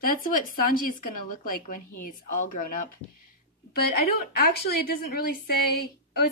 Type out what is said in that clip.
That's what Sanji's gonna look like when he's all grown up. But I don't, actually, it doesn't really say, oh, it